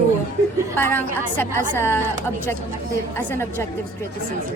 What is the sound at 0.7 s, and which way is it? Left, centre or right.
A woman's voice, centre.